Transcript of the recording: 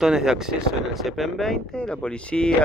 De acceso en el CPEM 20, la policía,